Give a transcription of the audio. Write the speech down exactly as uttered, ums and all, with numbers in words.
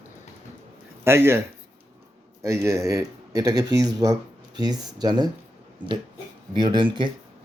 এই যে এই যে এ- এটাকে ফিস ভাব ফিস জানে ডিওডেনকে।